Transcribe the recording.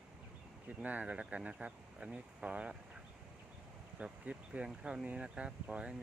คลิปหน้ากันแล้วกันนะครับ อันนี้ขอ จบคลิปเพียงเท่านี้นะครับ ขอให้มี